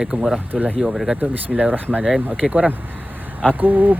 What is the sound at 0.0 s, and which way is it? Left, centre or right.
Speech, right.